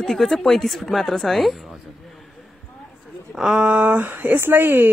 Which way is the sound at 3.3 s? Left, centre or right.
Centre.